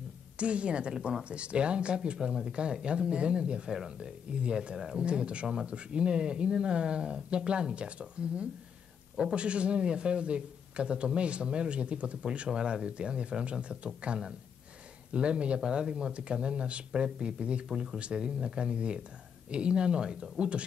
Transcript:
Τι γίνεται λοιπόν με αυτές τις Εάν κάποιος πραγματικά, οι άνθρωποι δεν ενδιαφέρονται ιδιαίτερα ούτε για το σώμα τους, είναι μια πλάνη κι αυτό. Όπως ίσως δεν ενδιαφέρονται κατά το μέγιστο μέρος για τίποτε πολύ σοβαρά, διότι αν ενδιαφερόντουσαν θα το κάνανε. Λέμε για παράδειγμα ότι κανένας πρέπει, επειδή έχει πολύ χοληστερίνη, να κάνει δίαιτα. Είναι ανόητο. Ούτως.